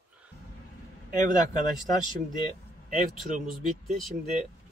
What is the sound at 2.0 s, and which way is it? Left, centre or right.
Speech, centre.